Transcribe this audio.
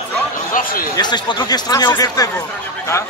Jesteś po drugiej stronie obiektywu. Tak?